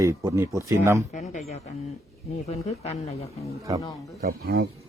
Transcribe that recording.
ปลดหนี้ปลดสินนำ ฉันก็อยากอันนี่เพิ่นคือกันล่ะอยากให้ ครับ พี่น้องคือ ครับเฮา